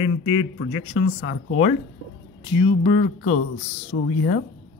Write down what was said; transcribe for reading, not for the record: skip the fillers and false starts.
Dentate projections are called tubercles. So we have